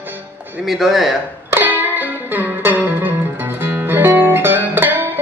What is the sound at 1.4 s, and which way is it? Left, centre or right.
Music, right.